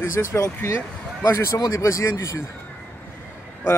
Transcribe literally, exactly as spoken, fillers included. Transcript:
Des espères enculés. Moi, j'ai sûrement des Brésiliennes du Sud. Voilà.